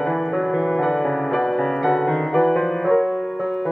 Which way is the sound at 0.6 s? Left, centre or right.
Centre.